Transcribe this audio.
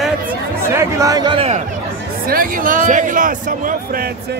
Segue lá, hein, galera. Segue lá. Segue lá, Samuel Fretes, hein.